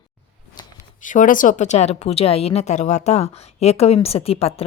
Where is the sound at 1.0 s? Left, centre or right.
Left.